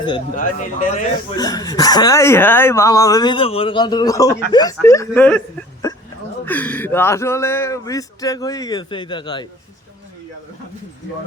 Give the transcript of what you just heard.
হ্যাঁ হ্যাঁ, মামা ভেবেছে বোরকা টোরকা। আসলে মিস্টেক হয়ে গেছে এই জায়গায়।